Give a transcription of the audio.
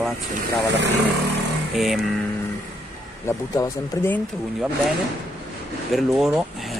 Lazio entrava alla fine e la buttava sempre dentro, quindi va bene per loro.